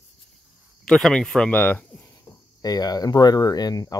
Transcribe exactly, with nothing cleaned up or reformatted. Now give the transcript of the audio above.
They're coming from a, a, uh, embroiderer in